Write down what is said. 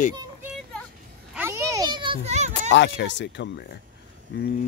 I kiss it. Come here.